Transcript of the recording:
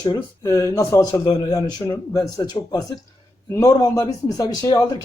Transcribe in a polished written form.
Nasıl açıldığını, yani şunu ben size çok basit. Normalde biz mesela bir şeyi alırken